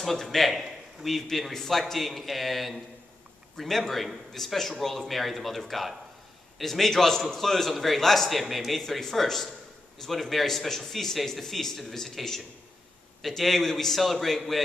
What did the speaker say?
Month of May, we've been reflecting and remembering the special role of Mary, the Mother of God. And as May draws to a close on the very last day of May, May 31st, is one of Mary's special feast days, the Feast of the Visitation. That day that we celebrate when